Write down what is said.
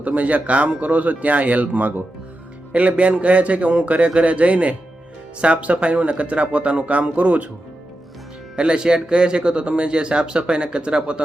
તમે જ્યાં કામ કરો છો ત્યાં હેલ્પ માગો. એટલે બેન કહે છે કે હું ઘરે ઘરે જઈને સાફ સફાઈનું ને કચરા પોતાનું કામ કરું છું. એટલે શેઠ કહે છે કે તો તમે જે સાફ સફાઈ ને કચરા પોતાનું